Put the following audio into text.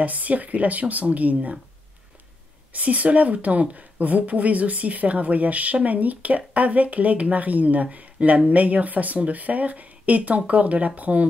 La circulation sanguine. Si cela vous tente, vous pouvez aussi faire un voyage chamanique avec l'aigue marine. La meilleure façon de faire est encore de la prendre.